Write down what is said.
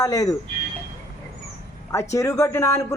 లేదు. ఆ చెరువు గట్టున ఆనుకుని.